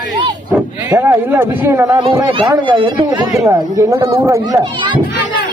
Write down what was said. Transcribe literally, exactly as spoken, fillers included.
ஏங்க இல்ல விஷயம் என்னன்னா நூறு ரூபாய் காணுங்க, எடுத்துங்க கொடுத்துருங்க. இங்க எங்கள்கிட்ட நூறு ரூபாய் இல்ல.